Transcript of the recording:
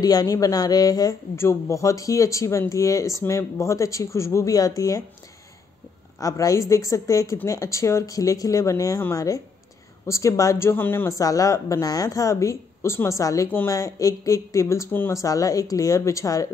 बिरयानी बना रहे हैं जो बहुत ही अच्छी बनती है, इसमें बहुत अच्छी खुशबू भी आती है। आप राइस देख सकते हैं कितने अच्छे और खिले खिले बने हैं हमारे। उसके बाद जो हमने मसाला बनाया था अभी, उस मसाले को मैं एक एक टेबलस्पून मसाला एक लेयर बिछा।